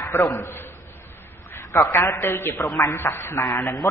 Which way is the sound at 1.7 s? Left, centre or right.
Left.